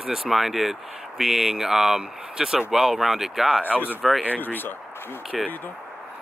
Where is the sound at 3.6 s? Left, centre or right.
Left.